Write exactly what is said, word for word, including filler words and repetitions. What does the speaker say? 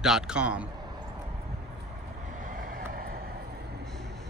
Dot com.